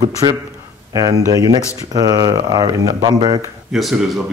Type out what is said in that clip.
Good trip, and you next are in Bamberg. Yes, it is. I'll be